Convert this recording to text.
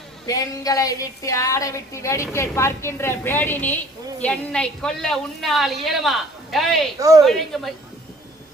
பெண்களை விட்டு ஆட விட்டு வேடிக்கை பார்க்கின்ற பேடினி, என்னை கொல்ல உன்னால் இயலுமா? டேய், ஒழுங்கு.